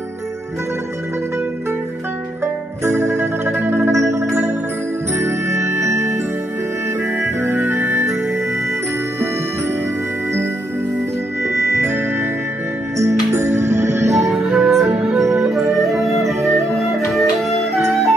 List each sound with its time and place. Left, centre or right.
2.4 s music: right
3.9 s music: right
7.5 s organ: right
11.4 s music: right
14.3 s music: centre